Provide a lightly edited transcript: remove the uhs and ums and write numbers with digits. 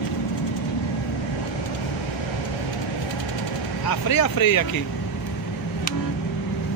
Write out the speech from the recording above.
A fría, fría aquí.